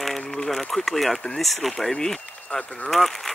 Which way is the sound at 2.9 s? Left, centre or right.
Centre.